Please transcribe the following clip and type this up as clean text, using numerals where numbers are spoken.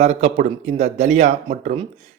வளர்க்கப்படும் இந்த தலியா மற்றும்.